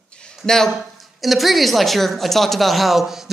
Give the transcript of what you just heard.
Now, in the previous lecture, I talked about how